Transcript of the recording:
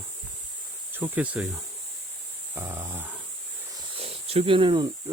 좋겠어요. 아, 주변에는.